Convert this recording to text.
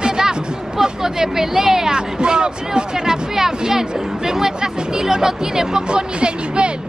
Me da un poco de pelea, que no creo que rapea bien. Me muestra su estilo, no tiene poco ni de nivel.